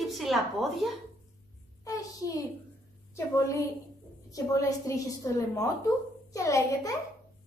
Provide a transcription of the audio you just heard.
Ψηλά πόδια. Έχει και πολλές τρίχες στο λαιμό του και λέγεται.